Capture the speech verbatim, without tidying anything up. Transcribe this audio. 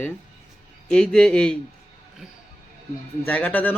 এই যে এই জায়গাটা যেন।